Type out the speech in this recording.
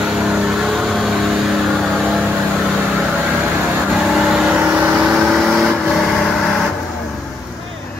(no speech)